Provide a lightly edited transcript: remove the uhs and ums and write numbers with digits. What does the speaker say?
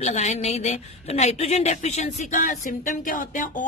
लगाएं, नहीं दें। तो नाइट्रोजन डेफिशिएंसी का सिम्टम क्या होते हैं?